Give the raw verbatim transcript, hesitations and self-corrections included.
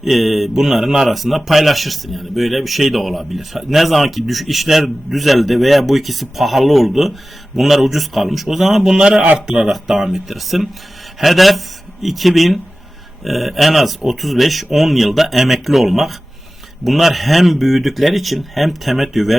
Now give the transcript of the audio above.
E, bunların arasında paylaşırsın yani. Böyle bir şey de olabilir. Ne zaman ki düş, işler düzeldi veya bu ikisi pahalı oldu, bunlar ucuz kalmış, o zaman bunları arttırarak devam ettirirsin. Hedef iki bin e, en az otuz beş on yılda emekli olmak. Bunlar hem büyüdükleri için hem temettü.